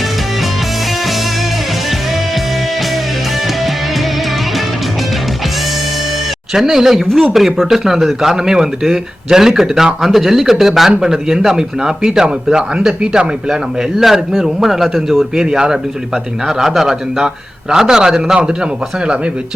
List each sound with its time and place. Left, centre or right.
6.5 s a man's voice: centre
15.4 s speech: centre
16.5 s speech: centre